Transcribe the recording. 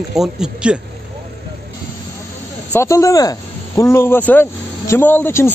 12. Sotildimi? Qulluq bo'lsin. Kim oldi, kim?